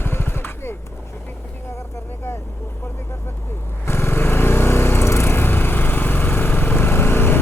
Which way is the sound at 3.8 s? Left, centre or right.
Left.